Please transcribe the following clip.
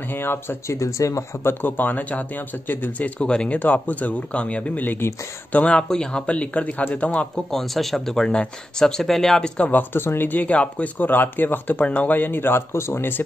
हैं, आप सच्चे दिल से मोहब्बत को पाना चाहते हैं, आप सच्चे दिल से इसको करेंगे तो आपको ज़रूर कामयाबी मिलेगी। तो मैं आपको यहाँ पर लिखकर दिखा देता हूँ आपको कौन सा शब्द पढ़ना है। सबसे पहले आप इसका वक्त सुन लीजिए कि आपको इसको रात के वक्त पढ़ना होगा, यानी रात को सोने से।